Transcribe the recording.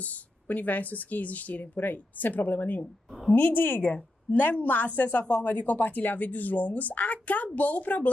Universos que existirem por aí, sem problema nenhum. Me diga, não é massa essa forma de compartilhar vídeos longos? Acabou o problema.